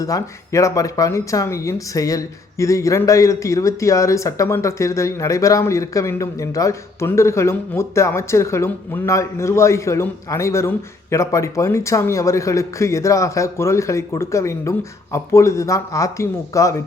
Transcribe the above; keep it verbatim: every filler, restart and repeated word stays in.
தான் எடப்பாடி பழனிசாமியின் செயல். இது இரண்டாயிரத்தி இருபத்தி ஆறு சட்டமன்ற தேர்தலில் நடைபெறாமல் இருக்க வேண்டும் என்றால் தொண்டர்களும் மூத்த அமைச்சர்களும் முன்னாள் நிர்வாகிகளும் அனைவரும் எடப்பாடி பழனிசாமி அவர்களுக்கு எதிராக குரல்களை கொடுக்க வேண்டும். அப்பொழுதுதான் அதிமுக.